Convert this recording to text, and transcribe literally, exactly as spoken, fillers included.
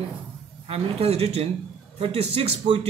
Hamlet has written thirty-six poetic.